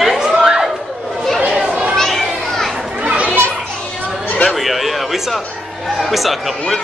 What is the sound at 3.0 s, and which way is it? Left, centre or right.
Children playing, right.